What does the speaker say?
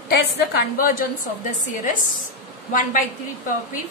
Test the convergence of the series 1 by 3 power p,